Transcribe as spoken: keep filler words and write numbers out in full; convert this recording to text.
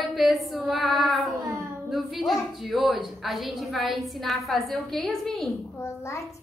Oi, pessoal! No vídeo de hoje, a gente vai ensinar a fazer o que, Yasmin? Colate.